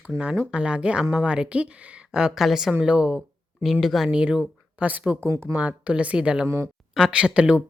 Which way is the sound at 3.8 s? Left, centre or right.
Centre.